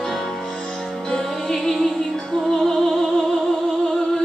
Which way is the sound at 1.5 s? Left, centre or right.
Centre.